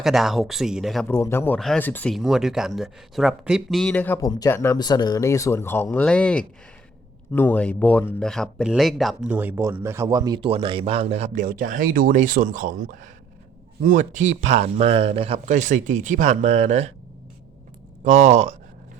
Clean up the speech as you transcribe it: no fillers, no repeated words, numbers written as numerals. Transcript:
กฎาคม64นะครับรวมทั้งหมด 54 งวดด้วยกันสำหรับคลิปนี้นะครับผมจะนำเสนอในส่วนของเลข หน่วยบนนะครับเป็นเลขดับหน่วยบนนะครับว่ามีตัวไหนบ้างนะครับ เดี๋ยวจะให้ดูในส่วนของ งวดที่ผ่านมานะครับก็สถิติที่ผ่านมานะ ก็